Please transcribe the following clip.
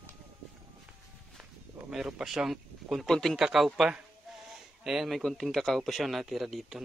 Oh, mayroon pa siyang kunting kakao pa. Ayan, may kunting kakao pa siyang natira dito.